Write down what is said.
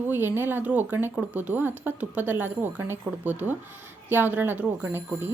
ನೀವು ಎಣ್ಣೆಲಾದರೂ ಒಗ್ಗರಣೆ ಕೊಡ್ಬೋದು ಅಥವಾ ತುಪ್ಪದಲ್ಲಾದರೂ ಒಗ್ಗರಣೆ ಕೊಡ್ಬೋದು, ಯಾವುದ್ರಲ್ಲಾದರೂ ಒಗ್ಗರಣೆ ಕೊಡಿ.